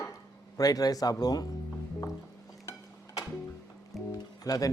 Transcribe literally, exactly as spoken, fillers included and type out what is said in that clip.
Fried rice சாப்பிடுவோம். எல்லாத்தையும்.